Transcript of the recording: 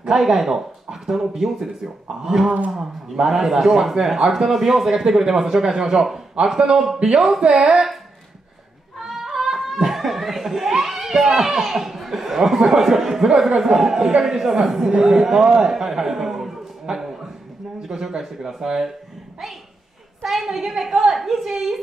海外の秋田のビヨンセですよ。ああ、待ってました。今日はですね、秋田のビヨンセが来てくれてます。紹介しましょう。秋田のビヨンセ。すごいすごいすごいすごいすごい。いい加減にしてください。すごい。はいはい、どうぞ。はい、自己紹介してください。はい、サイのゆめ子、21